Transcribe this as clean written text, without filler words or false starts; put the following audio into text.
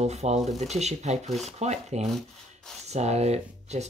Folded. The tissue paper is quite thin, so just